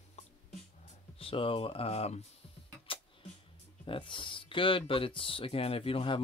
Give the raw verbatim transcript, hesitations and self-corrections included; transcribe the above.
So um, that's good, but it's, again, if you don't have